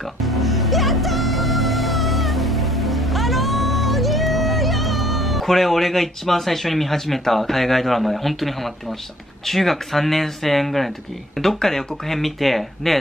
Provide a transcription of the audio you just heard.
か。やったー、これ俺が一番最初に見始めた海外ドラマで本当にハマってました。中学3年生ぐらいの時、どっかで予告編見て、で、